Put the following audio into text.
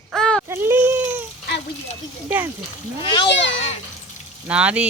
తల్లి డాన్స్ నాది.